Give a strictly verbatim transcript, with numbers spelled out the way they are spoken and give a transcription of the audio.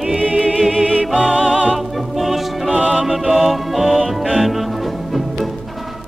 Dívá už k nám do oken.